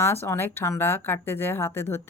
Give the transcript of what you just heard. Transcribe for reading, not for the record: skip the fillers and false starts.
মাছ অনেক ঠান্ডা, কাটতে যেয়ে হাতে ধরতে।